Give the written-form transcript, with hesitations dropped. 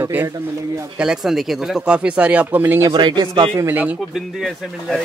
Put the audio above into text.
Item मिलेंगी आपको। Collection देखिए दोस्तों, काफी सारी आपको मिलेंगी, वैरायटीज काफी मिलेंगी। आपको बिंदी ऐसे मिल जाएगी।